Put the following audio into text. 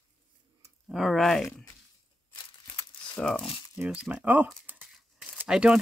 All right. So here's my, oh, I don't